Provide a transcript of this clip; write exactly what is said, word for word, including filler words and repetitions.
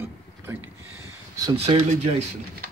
Thank you. Sincerely, Jason.